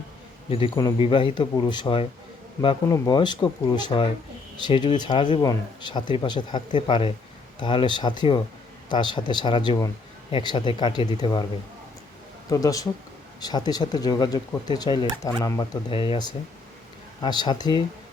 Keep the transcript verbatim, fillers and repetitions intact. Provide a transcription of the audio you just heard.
যদি কোনো বিবাহিত পুরুষ হয় বা কোনো বয়স্ক পুরুষ হয়, সে যদি সারা জীবন সাথীর পাশে থাকতে পারে, তাহলে সাথীও তার সাথে সারা জীবন একসাথে কাটিয়ে দিতে পারবে। তো দর্শক, সাথীর সাথে যোগাযোগ করতে চাইলে তার নাম্বার তো দেয়াই আছে। আর সাথী।